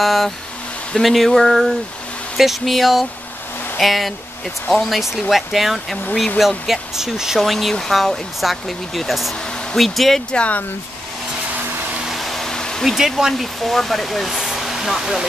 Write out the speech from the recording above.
The manure, fish meal, and it's all nicely wet down, and we will get to showing you how exactly we do this. We did one before, but it was not really.